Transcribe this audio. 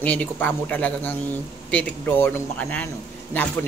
Ngeni ku pa mu talagang titikdo nung makananu. Napun.